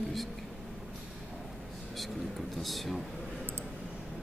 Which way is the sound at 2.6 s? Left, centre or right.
Centre.